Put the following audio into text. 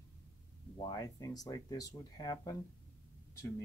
Why things like this would happen? To me.